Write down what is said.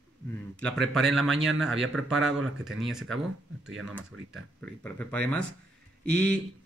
La preparé en la mañana, había preparado la que tenía, se acabó. Entonces ya no más ahorita, preparé más. Y